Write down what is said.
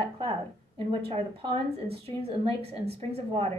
Cloud, in which are the ponds and streams and lakes and springs of water.